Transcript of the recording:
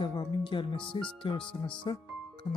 Devamın gelmesini istiyorsanız.